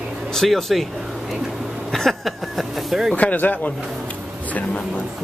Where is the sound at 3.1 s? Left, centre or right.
Left.